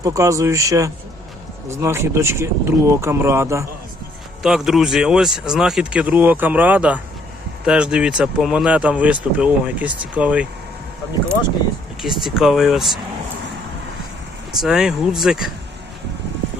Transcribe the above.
Показую ще знахідочки другого камрада. Так, друзі, ось знахідки другого камрада. Теж дивіться, по монетам виступив. О, якийсь цікавий. Там Николашка есть? Якийсь цікавий ось цей гудзик.